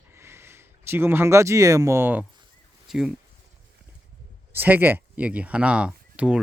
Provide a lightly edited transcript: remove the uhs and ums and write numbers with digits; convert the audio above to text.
지금 한 가지에 뭐 지금 세 개, 여기 하나, 둘.